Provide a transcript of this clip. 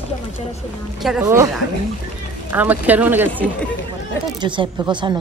Si chiama Chiara Ferragni. Chiara Ferragni. Ah, maccherone che sì. Guardate Giuseppe cosa hanno.